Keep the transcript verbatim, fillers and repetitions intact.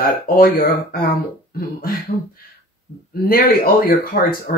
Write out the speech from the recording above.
That all your, um, nearly all your cards are.